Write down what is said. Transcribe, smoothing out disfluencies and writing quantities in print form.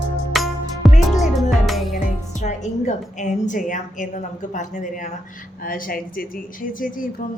വീട്ടിലിരുന്ന് തന്നെ എങ്ങനെ extra income earn ചെയ്യാം എന്ന് നമുക്ക് പറഞ്ഞു തരികയാണ് ഷൈജ ചേച്ചി. ഷൈജ ചേച്ചി ഇപ്പം